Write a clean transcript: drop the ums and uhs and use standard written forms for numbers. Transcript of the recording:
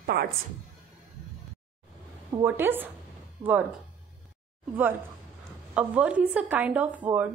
Parts. What is verb? Verb. A verb is a kind of word.